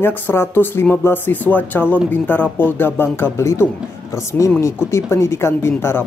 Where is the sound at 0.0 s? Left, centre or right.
Left.